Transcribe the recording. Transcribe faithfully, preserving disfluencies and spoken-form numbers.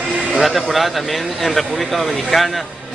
Una temporada también en República Dominicana.